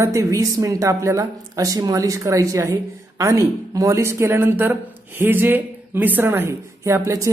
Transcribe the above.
ते 20 मिनिटं आपल्याला अशी मालिश करायची आहे आणि मालिश केल्यानंतर हे जे मिश्रण आहे हे आपल्या